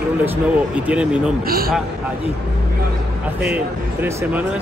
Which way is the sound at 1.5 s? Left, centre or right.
Right.